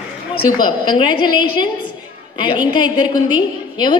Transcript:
Super, congratulations. And ఇంకా ఇద్దరికి ఉంది. ఎవరు?